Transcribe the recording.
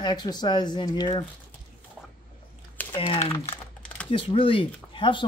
Exercises in here and just really have some.